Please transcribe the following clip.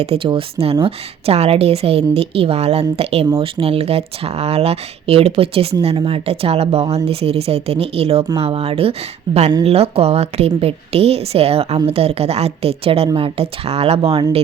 అయితే చూస్తున్నాను. చాలా డేస్ అయింది. ఇవాళంతా ఎమోషనల్గా చాలా ఏడుపు వచ్చేసింది అనమాట. చాలా బాగుంది సిరీస్ అయితేని. ఈలోపు మా వాడు బన్లో కోవా క్రీమ్ పెట్టి అమ్ముతారు కదా, అది తెచ్చాడనమాట. చాలా బాగుంది.